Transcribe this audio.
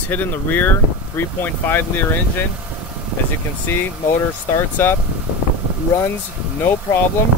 Hit in the rear, 3.5 liter engine. As you can see, motor starts up, runs no problem.